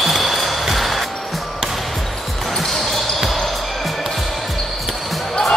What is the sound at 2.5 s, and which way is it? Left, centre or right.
Basketball bounce, centre.